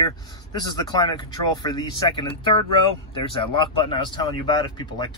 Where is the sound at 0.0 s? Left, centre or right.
Centre.